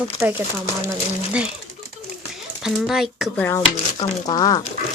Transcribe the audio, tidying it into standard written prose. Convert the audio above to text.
백에 담아놨는데 반다이크 브라운 물감과.